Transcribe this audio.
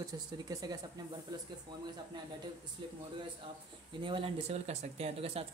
कुछ इस तरीके से गाइस अपने वन प्लस के फ़ोन में अपने adaptive sleep mode guys आप enable and disable कर सकते हैं। तो गाइस आज।